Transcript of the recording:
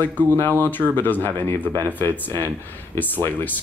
Like Google Now Launcher, but doesn't have any of the benefits and is slightly